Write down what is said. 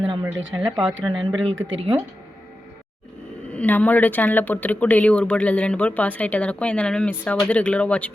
நம்மளுடைய சேனலை பார்த்துற நண்பர்களுக்கு தெரியும். நம்மளோட சேனலை பொறுத்த வரைக்கும் டெய்லி ஒரு போர்டில் ரெண்டு போர்டு பாஸ் ஆகிட்டே தான் இருக்கும். எந்த நாளுமே மிஸ் ஆகாது. ரெகுலராக வாட்ச்.